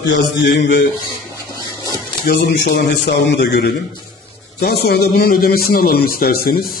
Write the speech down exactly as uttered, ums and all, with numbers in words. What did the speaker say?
Yaz diyeyim ve yazılmış olan hesabımı da görelim. Daha sonra da bunun ödemesini alalım isterseniz.